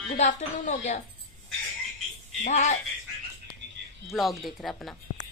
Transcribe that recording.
Good afternoon हो गया। Bye. Vlog देख रहा है अपना।